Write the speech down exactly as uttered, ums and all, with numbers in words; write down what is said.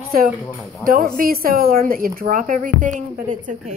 So don't be so alarmed that you drop everything, but it's okay.